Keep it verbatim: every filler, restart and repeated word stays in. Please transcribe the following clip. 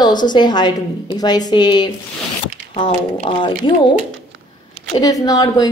Also say hi to me. If I say how are you, it is not going.